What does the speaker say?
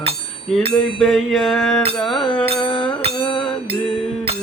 நிலை பெயராது.